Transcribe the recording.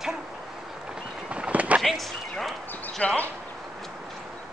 Jinx, jump, jump.